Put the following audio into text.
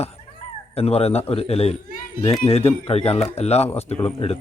എന്ന് പറയുന്ന ഒരു ഇലയിൽ നേദ്യം കഴിക്കാനുള്ള എല്ലാ വസ്തുക്കളും എടുത്ത്.